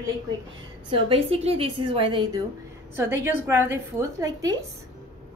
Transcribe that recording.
Really quick. So basically this is what they do. So they just grab the food like this.